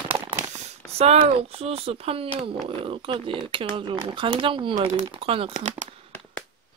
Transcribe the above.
쌀, 옥수수, 팜유 뭐 여러 가지 이렇게 해가지고 간장 분말도 있고 하는.